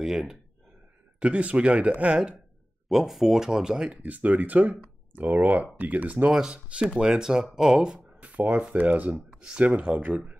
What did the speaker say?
The end. To this we're going to add, well, 4 times 8 is 32. All right, you get this nice, simple answer of 5,700.